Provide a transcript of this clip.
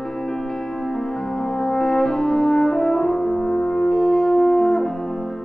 (no speech)